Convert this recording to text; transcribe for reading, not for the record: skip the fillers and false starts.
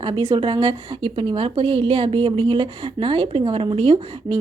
அபி சொல்கிறாங்க. இப்போ நீ வரப்போறியா இல்லையா அபி அப்படிங்கல. நான் எப்படிங்க வர முடியும்? நீங்கள்